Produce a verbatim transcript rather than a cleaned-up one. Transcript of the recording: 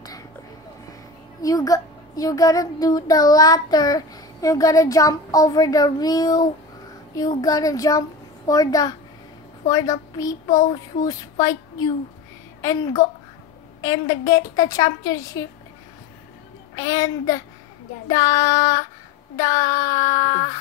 You got you gotta do the ladder. You gotta jump over the real. You gotta jump for the for the people who fight you, and go and get the championship and the the.